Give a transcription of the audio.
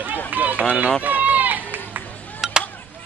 Signing off.